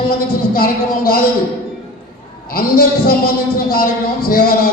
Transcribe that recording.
సంబంధించిన కార్యక్రమం కాదు ఇది, అందరికి సంబంధించిన కార్యక్రమం సేవాలాల్.